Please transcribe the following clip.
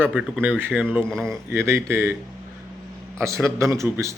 పెట్టుకునే విషయంలో మనం ఏదైతే అశ్రద్ధను చూపిస్తామో.